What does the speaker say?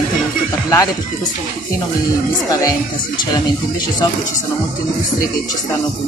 Molto parlare perché questo un pochino mi spaventa sinceramente, invece so che ci sono molte industrie che ci stanno.